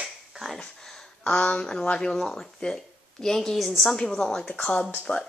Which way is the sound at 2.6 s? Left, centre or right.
Centre.